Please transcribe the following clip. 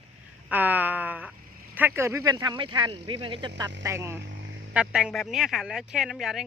ถ้าเกิดพี่เพนทำไม่ทัน พี่เพนก็จะตัดแต่งแบบนี้ค่ะ แล้วแช่น้ำยาเร่ง